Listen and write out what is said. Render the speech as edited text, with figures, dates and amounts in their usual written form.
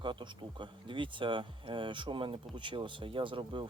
Така то штука. Дивіться, що в мене вийшло. Я зробив.